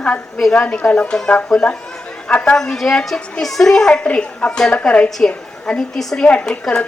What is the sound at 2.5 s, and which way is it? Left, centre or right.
Speech, centre.